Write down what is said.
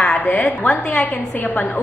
Added. One thing I can say upon